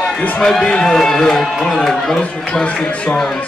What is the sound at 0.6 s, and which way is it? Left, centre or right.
Speech, centre.